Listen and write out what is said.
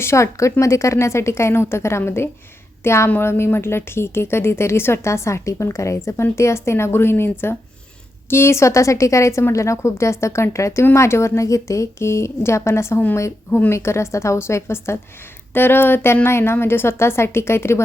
शॉर्टकटमध्ये करण्यासाठी काय नव्हतं घरामध्ये, त्यामुळं मी म्हटलं ठीक आहे, कधीतरी स्वतःसाठी पण करायचं. पण ते असते ना गृहिणींचं की स्वतःसाठी करायचं म्हटलं ना खूप जास्त कंटाळा. तुम्ही माझ्यावरनं घेते की ज्या पण असं होममेकर असतात, हाऊसवाईफ असतात, तर त्यांना आहे ना म्हणजे स्वतःसाठी काहीतरी.